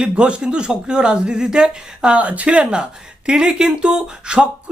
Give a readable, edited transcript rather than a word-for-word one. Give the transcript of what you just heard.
ঘোষ কিন্তু সক্রিয় রাজনীতিতে ছিলেন না। তিনি কিন্তু সক্রিয়।